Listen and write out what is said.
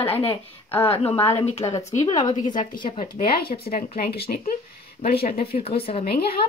Eine normale mittlere Zwiebel, aber wie gesagt, ich habe halt mehr. Ich habe sie dann klein geschnitten, weil ich halt eine viel größere Menge habe.